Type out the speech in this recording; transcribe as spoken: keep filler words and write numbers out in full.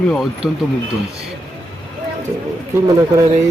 আমি অত্যন্ত মুগ্ধ হয়েছি। তো কি মনে করেন এই?